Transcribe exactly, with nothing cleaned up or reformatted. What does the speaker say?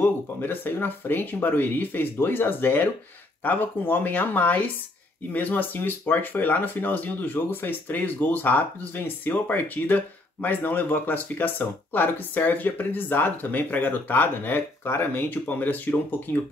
O Palmeiras saiu na frente em Barueri, fez dois a zero, tava com um homem a mais e mesmo assim o Sport foi lá no finalzinho do jogo, fez três gols rápidos, venceu a partida, mas não levou a classificação. Claro que serve de aprendizado também para a garotada, né? Claramente o Palmeiras tirou um pouquinho o